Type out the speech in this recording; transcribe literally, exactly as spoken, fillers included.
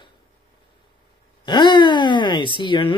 Ah, you see, you're